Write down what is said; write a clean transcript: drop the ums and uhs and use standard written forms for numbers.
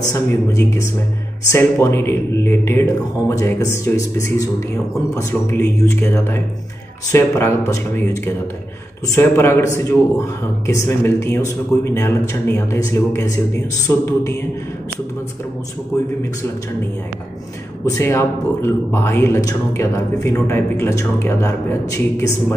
समयुग्मजी किस्में, self pollinated homozygous जो species होती हैं उन फसलों के लिए यूज किया जाता है, स्वयं परागण फसलों में यूज किया जाता है। तो स्वयं परागण से जो किस्में मिलती हैं उसमें कोई भी नया लक्षण नहीं आता, इसलिए वो कैसी होती हैं, शुद्ध होती हैं। शुद्ध वंशक्रम, उसमें कोई भी मिक्स लक्षण नहीं आएगा। उसे आप बाह्य लक्षणों के आधार पर, फिनोटाइपिक लक्षणों के आधार पर अच्छी किस्म।